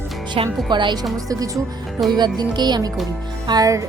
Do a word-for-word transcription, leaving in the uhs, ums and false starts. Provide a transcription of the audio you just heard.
Shampoo করা, এই সমস্ত কিছু রবিবার দিনকেই আমি করি। আর।